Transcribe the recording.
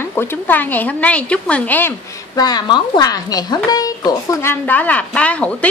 Của chúng ta ngày hôm nay. Chúc mừng em. Và món quà ngày hôm nay của Phương Anh đó là 3 hũ.